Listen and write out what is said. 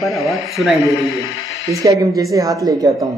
पर आवाज़ सुनाई दे रही है। इसके आगे मैं जैसे हाथ लेके आता हूँ।